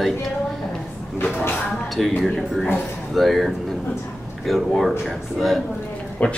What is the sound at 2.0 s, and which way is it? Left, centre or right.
Speech, centre.